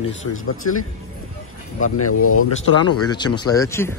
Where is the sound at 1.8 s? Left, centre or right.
Left.